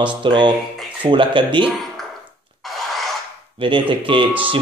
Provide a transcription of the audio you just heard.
Nostro Full HD. Vedete che si